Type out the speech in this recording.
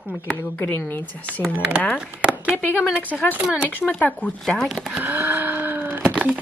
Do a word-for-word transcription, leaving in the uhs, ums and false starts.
Έχουμε και λίγο γκρινίτσα σήμερα. Και πήγαμε να ξεχάσουμε να ανοίξουμε τα κουτάκια.